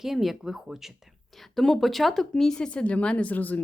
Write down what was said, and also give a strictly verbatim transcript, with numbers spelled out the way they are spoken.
Ким, як ви хочете. Тому початок місяця для мене зрозумілий.